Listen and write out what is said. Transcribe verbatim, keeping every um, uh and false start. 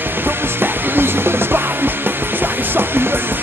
Don't mistake the music is body. Trying to suck you.